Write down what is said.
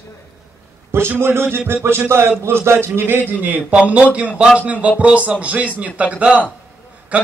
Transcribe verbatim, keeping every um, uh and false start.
Почему люди предпочитают блуждать в неведении по многим важным вопросам жизни тогда,